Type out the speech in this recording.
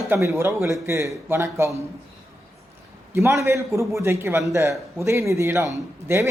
தமிழ் உறவுகளுக்கு வணக்கம். இமானுவேல் குருபூஜைக்கு வந்த உதயநிதியிடம்.